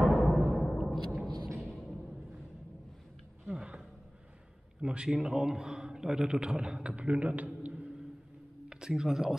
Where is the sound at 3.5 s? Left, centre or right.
Centre.